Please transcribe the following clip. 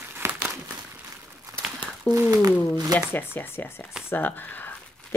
Ooh, yes, yes, yes, yes, yes. So